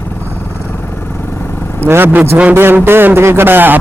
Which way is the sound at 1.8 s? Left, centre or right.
Right.